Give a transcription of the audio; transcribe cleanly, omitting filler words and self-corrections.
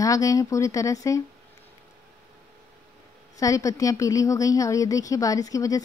गए हैं पूरी तरह से, सारी पत्तियां पीली हो गई हैं। और ये देखिए बारिश की वजह से।